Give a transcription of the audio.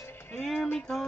Hear me.